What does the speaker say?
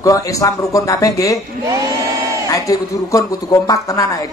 Muga Islam rukun kabeh nggih. Nggih. Awake kudu rukun, kudu kompak tenan awake.